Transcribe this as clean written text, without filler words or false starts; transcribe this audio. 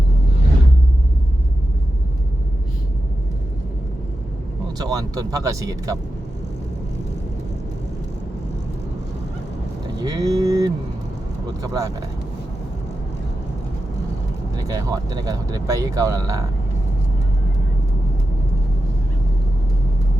โอ้สะออนต้นผักเกษตรครับ แต่ยืน รถขับลาก็ได้ จะได้ไกลหอดจะได้ไกลหอดจะได้ไปคือเก่านั่นล่ะ